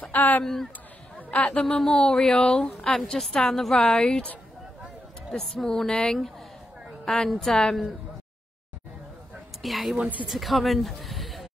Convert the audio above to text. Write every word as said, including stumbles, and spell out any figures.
Um, at the memorial um, just down the road this morning, and um, yeah, he wanted to come and